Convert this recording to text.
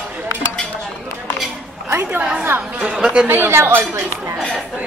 Ay, hindi ako kasama. Bakit Kayo lang, all boys lang.